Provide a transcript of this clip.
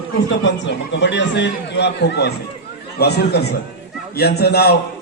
उत्कृष्ट पंच, मग कबड्डी असेल किंवा खो खो असेल, वासुरकर सर यांचं नाव.